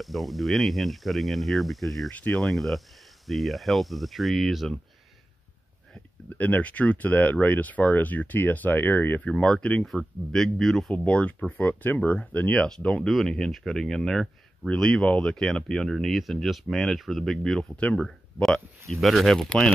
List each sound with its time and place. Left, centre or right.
0.0 s speech: centre
6.3 s speech: centre
9.3 s speech: centre
9.8 s speech: centre
11.1 s speech: centre
17.9 s speech: centre